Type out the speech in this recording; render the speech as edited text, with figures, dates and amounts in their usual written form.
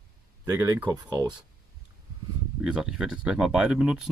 der Gelenkkopf raus. Wie gesagt, ich werde jetzt gleich mal beide benutzen.